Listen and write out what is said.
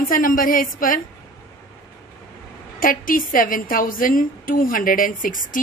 सा नंबर है इस पर? 37,260।